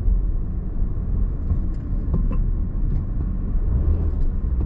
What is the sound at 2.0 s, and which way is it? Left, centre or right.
Vehicle, centre.